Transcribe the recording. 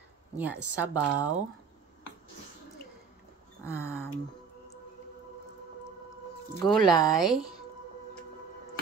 Nya sabaw. Gulay.